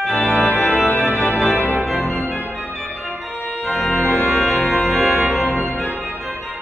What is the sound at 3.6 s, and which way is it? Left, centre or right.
Organ, centre.